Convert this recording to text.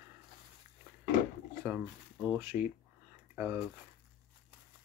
Some little sheet of